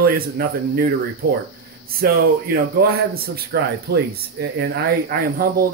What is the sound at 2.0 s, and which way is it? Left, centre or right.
Speech, right.